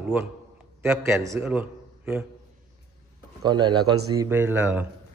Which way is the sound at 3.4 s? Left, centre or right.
Centre.